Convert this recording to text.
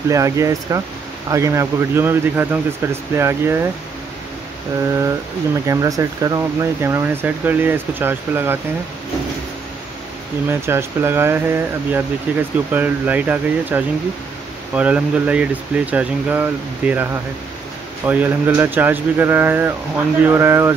Display आ गया है इसका। आगे मैं आपको वीडियो में भी दिखाता हूँ कि इसका डिस्प्ले आ गया है। ये मैं कैमरा सेट कर रहा हूँ अपना, ये कैमरा मैंने सेट कर लिया है। इसको चार्ज पे लगाते हैं। ये मैं चार्ज पे लगाया है। अभी आप देखिएगा इसके ऊपर लाइट आ गई है चार्जिंग की, और अल्हम्दुलिल्लाह ये डिस्प्ले चार्जिंग का दे रहा है और ये अल्हम्दुलिल्लाह चार्ज भी कर रहा है, ऑन भी हो रहा है और।